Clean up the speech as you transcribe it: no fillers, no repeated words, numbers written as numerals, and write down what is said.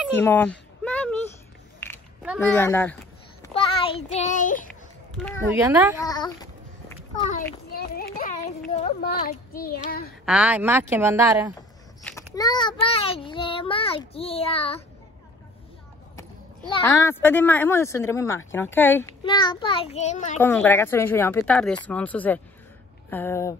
Mami. Dove dobbiamo andare? Dove dobbiamo andare? Ah, in macchina dobbiamo andare? No, padre, macchina. Ah, aspetta in macchina. Adesso andremo in macchina, ok? No, padre, in macchina. Comunque ragazzi, noi ci vediamo più tardi. Adesso non so se